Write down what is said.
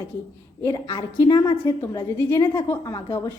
থাকি। এর আর কি নাম আছে তোমরা যদি জেনে থাকো আমাকে অবশ্যই।